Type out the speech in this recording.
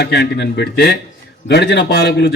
Canteen అని పెడితే గడిచిన పాలకులు.